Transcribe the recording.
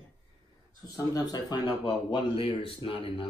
So sometimes I find out about one layer is not enough.